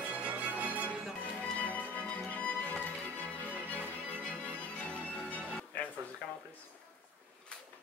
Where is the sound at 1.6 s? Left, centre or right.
Left.